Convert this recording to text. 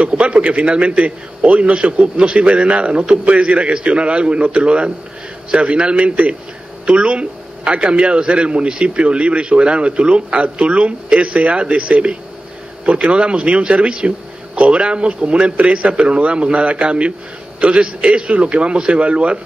Ocupar, porque finalmente hoy no sirve de nada, ¿no? Tú puedes ir a gestionar algo y no te lo dan. O sea, finalmente Tulum ha cambiado de ser el municipio libre y soberano de Tulum a Tulum SADCB, porque no damos ni un servicio. Cobramos como una empresa, pero no damos nada a cambio. Entonces, eso es lo que vamos a evaluar.